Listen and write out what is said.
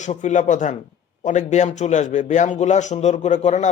শফিউল্লাহ প্রধান, অনেক ব্যায়াম চলে আসবে, ব্যায়ামগুলা সুন্দর করে করেন।